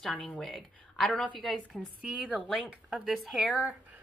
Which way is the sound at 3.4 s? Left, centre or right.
Centre.